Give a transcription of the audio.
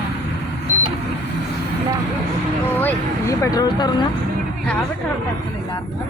ഓയ്. ഈ പെട്രോൾ ഇറങ്ങ. ഞാൻ പെട്രോൾ.